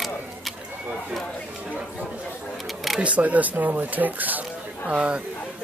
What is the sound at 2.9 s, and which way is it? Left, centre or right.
Speech, right.